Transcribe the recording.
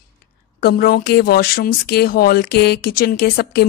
कमरों के, वॉशरूम्स के, हॉल के, किचन के, सबके।